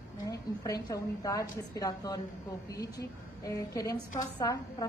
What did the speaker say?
Né, em frente à unidade respiratória do Covid, queremos passar para